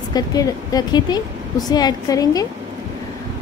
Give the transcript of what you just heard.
करके रखे थे उसे ऐड करेंगे।